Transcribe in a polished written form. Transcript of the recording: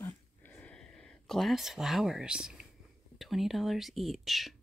Glass flowers, $20 each.